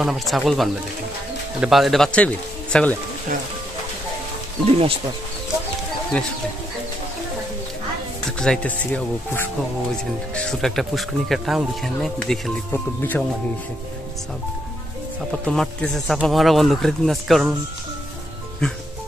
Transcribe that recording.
আবার ছাগল বানবে দেখেন। এটা বাচ্চাইবে ছাগলে? 2 মাস পর। 2 মাস পরে। যাইতেছি পুষ্প, ওই যে ছোট একটা পুষ্করিণী কাটাম, ওইখানে দেখে কত বিশাল লাগিয়েছে। চাপা তো মারতেছে, চাপা মারা বন্ধ করে দিন আজকে।